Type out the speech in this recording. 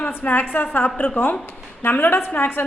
நம்ம ஸ்நாக்ஸாக சாப்பிட்ருக்கோம். நம்மளோட ஸ்நாக்ஸ்.